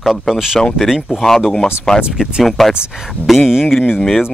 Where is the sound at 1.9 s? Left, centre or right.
Centre.